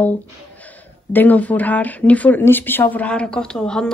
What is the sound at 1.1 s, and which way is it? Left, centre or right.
Speech, centre.